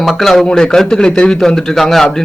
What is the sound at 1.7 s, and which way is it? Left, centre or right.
Speech, centre.